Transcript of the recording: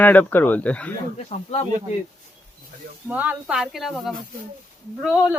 डबकर बोलतोय. मग आम्ही पार केला बघा मस्त ब्रो.